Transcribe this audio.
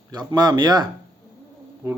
Yapma Mia.